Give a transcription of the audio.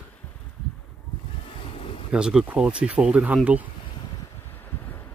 It has a good quality folding handle.